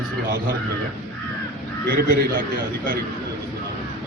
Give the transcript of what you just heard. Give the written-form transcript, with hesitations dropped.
ಆಧಾರದ ಮೇಲೆ ಬೇರೆ ಬೇರೆ ಇಲಾಖೆಯ ಅಧಿಕಾರಿಗಳನ್ನು ಇವತ್ತು ನಾವು.